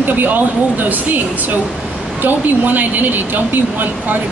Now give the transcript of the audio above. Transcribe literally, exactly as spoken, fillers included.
That we all hold those things. So don't be one identity. Don't be one part of